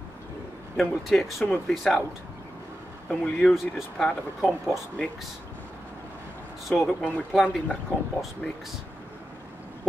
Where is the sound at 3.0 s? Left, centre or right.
Centre.